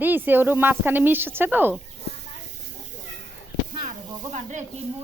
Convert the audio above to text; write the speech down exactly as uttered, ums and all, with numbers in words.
দিয়েছে, ওর মাঝখানে মিশছে তো। ভগবান রে কি।